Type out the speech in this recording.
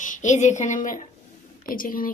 এই যেখানে।